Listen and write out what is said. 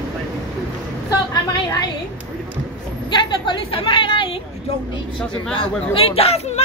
So am I lying? Get the police, am I lying? You don't need to. It doesn't matter whether you're It does.